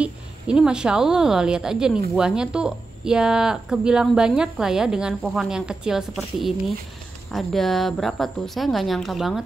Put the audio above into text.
Ini Masya Allah loh, lihat aja nih buahnya tuh ya kebilang banyak lah ya dengan pohon yang kecil seperti ini. Ada berapa tuh? Saya nggak nyangka banget.